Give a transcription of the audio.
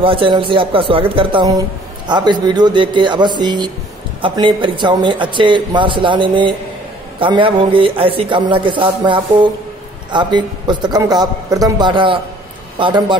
Channel से आपका स्वागत करता हूं। आप इस वीडियो देख के अवश्य ही अपनी परीक्षाओं में अच्छे मार्क्स लाने में कामयाब होंगे, ऐसी कामना के साथ मैं आपको आपकी पुस्तकम का प्रथम पाठम।